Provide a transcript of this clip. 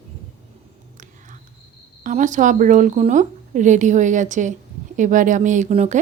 আমার সব রোলগুলো রেডি হয়ে গেছে। এবারে আমি এইগুলোকে।